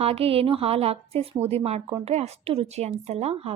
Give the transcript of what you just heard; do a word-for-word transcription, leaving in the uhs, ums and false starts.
ಹಾಗೆ ಏನು ಹಾಲು ಹಾಕಿ ಸ್ಮೂದಿ ಮಾಡಿಕೊಂಡ್ರೆ ಅಷ್ಟು ರುಚಿ ಅನಿಸಲ್ಲ.